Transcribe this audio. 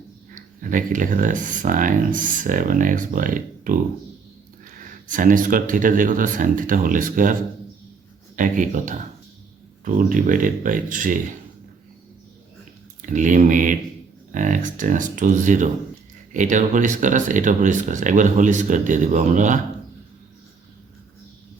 এটা কি লেখা যায়? Sine seven x by two. Sine square theta যে কথা, sine theta whole square একই কথা। Two divided by three, limit x tends to zero. এটার উপর স্কোয়ার আছে, এটার উপর স্কোয়ার আছে, একবার হোল স্কোয়ার দিয়ে দিব আমরা।